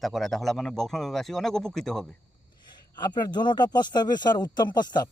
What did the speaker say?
করে, তাহলে আমাদের বক্সনগরবাসী অনেক উপকৃত হবে। আপনার দোনোটা প্রস্তাবে স্যার উত্তম প্রস্তাব।